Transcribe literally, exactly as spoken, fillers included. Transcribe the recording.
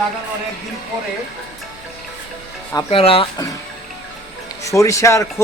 লাগানোর একদিন পরে আপনারা সরিষার।